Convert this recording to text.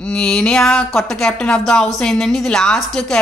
Inaya కొత్త captain of the house అయిందండి. ఇది లాస్ట్.